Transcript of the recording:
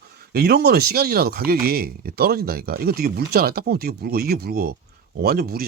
이런 거는 시간이 지나도 가격이 떨어진다니까. 이건 되게 묽잖아. 딱 보면 되게 묽어. 이게 묽어. 완전 물이.